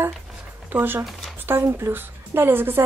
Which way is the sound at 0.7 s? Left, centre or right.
Right.